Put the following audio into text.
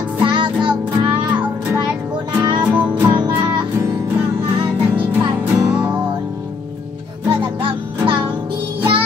Sa kaugmaon kalbo namong mga dangikanon. Matagamtam diya.